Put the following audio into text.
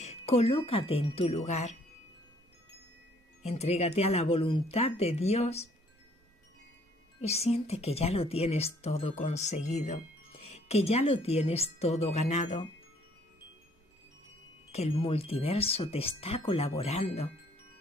Colócate en tu lugar. Entrégate a la voluntad de Dios y siente que ya lo tienes todo conseguido, que ya lo tienes todo ganado, que el multiverso te está colaborando.